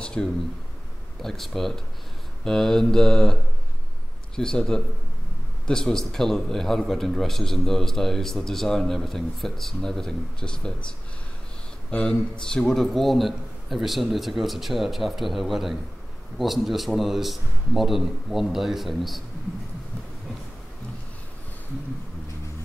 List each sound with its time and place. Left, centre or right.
0.0 s a sound: centre
1.2 s a man's voice: centre
2.4 s mantra: centre
4.4 s mantra: centre
5.7 s a man's voice: centre